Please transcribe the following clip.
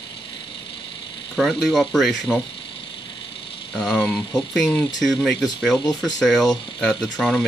Currently operational. Hoping to make this available for sale at the Toronto